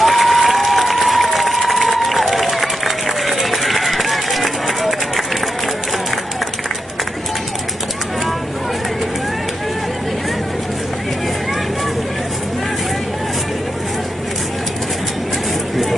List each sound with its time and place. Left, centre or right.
0.0 s applause: centre